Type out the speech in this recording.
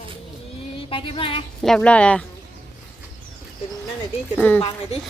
ไปเรียบร้อยนะ เรียบร้อยแล้ว จนนั่นเลยดิ จนฟังเลยดิ